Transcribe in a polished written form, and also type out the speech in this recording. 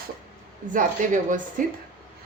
जाते व्यवस्थित.